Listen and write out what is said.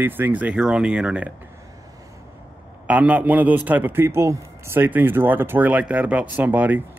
Things they hear on the internet. I'm not one of those type of people to say things derogatory like that about somebody.